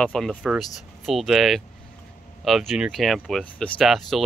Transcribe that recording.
Off on the first full day of junior camp with the staff still.